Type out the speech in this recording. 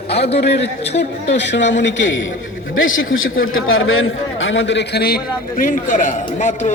আদরের ছোট্ট সোনামণিকে বেশি খুশি করতে পারবেন আমাদের এখানে প্রিন্ট করা মাত্র।